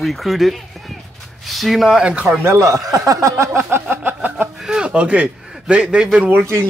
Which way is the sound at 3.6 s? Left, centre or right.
Right.